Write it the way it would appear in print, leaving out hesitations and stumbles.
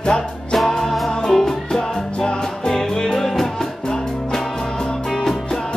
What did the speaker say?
Cha, cha, muchacha, qué bueno está, cha, cha, muchacha.